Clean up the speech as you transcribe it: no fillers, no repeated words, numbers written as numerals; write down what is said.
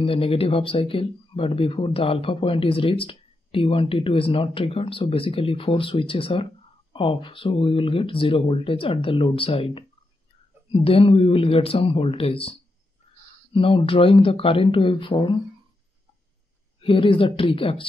In the negative half cycle, but before the alpha point is reached, T1, T2 is not triggered. So basically four switches are off. So we will get zero voltage at the load side. Then we will get some voltage. Now drawing the current waveform, here is the trick.